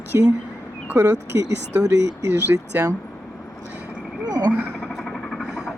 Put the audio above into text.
Такі короткі історії із життя. Ну,